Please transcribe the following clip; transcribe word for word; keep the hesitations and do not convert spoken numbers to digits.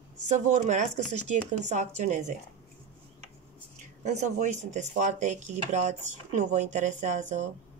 Să vă urmărească, să știe când să acționeze. Însă voi sunteți foarte echilibrați, nu vă interesează.